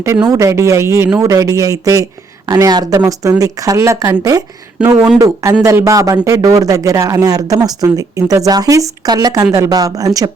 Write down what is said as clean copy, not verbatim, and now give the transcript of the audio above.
అంటే నువ్వు రెడీ అయ్యి, నువ్వు రెడీ అయితే అనే అర్థం వస్తుంది. ఖల్లక్ అంటే నువ్వు ఉండు, అందల్ బాబ్ అంటే డోర్ దగ్గర అనే అర్థం వస్తుంది. ఇంత జాహిజ్ కల్లక్ అందల్ బాబ్ అని.